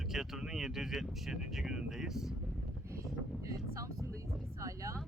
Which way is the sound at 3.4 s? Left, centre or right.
Right.